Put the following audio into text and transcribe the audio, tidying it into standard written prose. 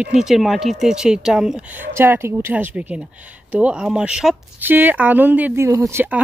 নিচের মাটিতে সেই চারাটি উঠে আসবে কিনা। তো আমার সবচেয়ে আনন্দের দিন হচ্ছে।